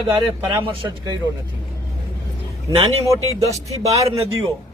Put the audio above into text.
હારે પરામર્શ જ કર્યો નથી. નાની મોટી 10થી 12 નદીઓ.